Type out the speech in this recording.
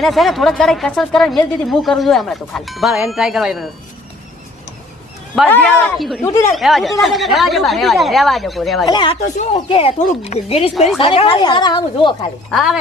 અને છે ને થોડાક દાડા કસરત કરે મેલ દીધી, હું કરું છું હમણાં તો ખાલી. બા, એને ટ્રાય કરવા દે. બસ, તૂટી જાય, રેવા દો, તૂટી જાય, રેવા દો, બા, રેવા દો, રેવા દો, રેવા દો. એટલે આ તો શું કે થોડું ગિરીશ બેરીશ લગાવો યાર. તમે ખાલી મારા સામું જુઓ ખાલી. અરે.